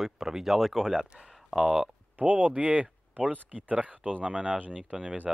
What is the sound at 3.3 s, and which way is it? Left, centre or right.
Speech, right.